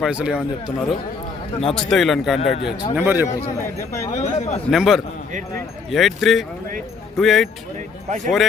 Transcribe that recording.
పైసలు ఏమని చెప్తున్నారు. నచ్చితే వీళ్ళని కాంటాక్ట్ చేయొచ్చు. నెంబర్ చెప్పు sir. Number 832848.